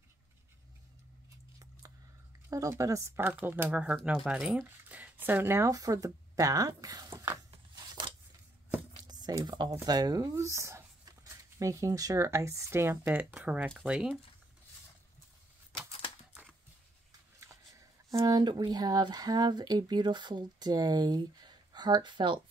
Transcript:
A little bit of sparkle never hurt nobody. So now for the back, save all those, making sure I stamp it correctly. And we have Have a Beautiful Day, heartfelt